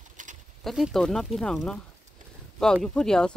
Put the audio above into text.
แต่ที่ตนเนาะพี่น้องเนาะ เว้าอยู่ผู้เดียว